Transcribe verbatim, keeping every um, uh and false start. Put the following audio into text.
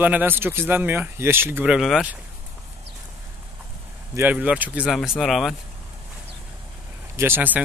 Nedense çok izlenmiyor. Yeşil gübrelemeler. Diğer videolar çok izlenmesine rağmen geçen sene.